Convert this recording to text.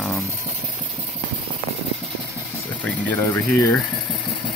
So if we can get over here.